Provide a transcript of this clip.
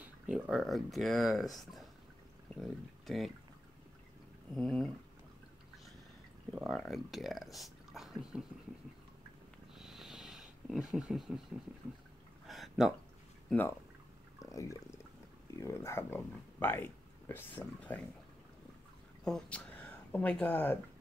You are a guest. I think. You are a guest. No, no. You will have a bite or something. Oh, oh my God.